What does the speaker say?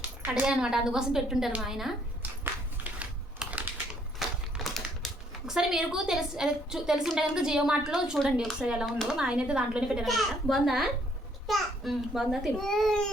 అడిగాను అనమాట, అందుకోసం పెట్టుంటారు మా ఆయన. ఒకసారి మీకు తెలుసు ఉంటే కనుక జియో మార్ట్లో చూడండి ఒకసారి ఎలా ఉందో. మా ఆయన అయితే దాంట్లోనే పెట్టారు అనమాట. బాగుందా? బాగుందా? తిను.